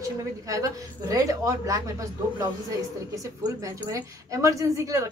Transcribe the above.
में भी दिखाया था। रेड और ब्लैक मेरे पास दो ब्लाउजेज है इस तरीके से फुल मैच मैंने इमरजेंसी के लिए।